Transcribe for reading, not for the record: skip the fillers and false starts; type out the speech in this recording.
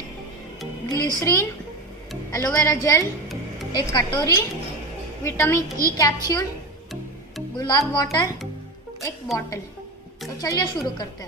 Glycerine, aloe vera gel, एक कटोरी, vitamin E capsule, गुलाब water, एक बॉटल। तो चलिए शुरू करते हैं।